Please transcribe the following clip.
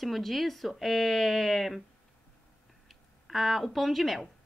Disso é o pão de mel.